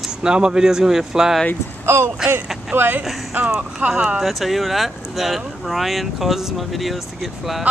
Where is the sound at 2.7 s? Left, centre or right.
Right.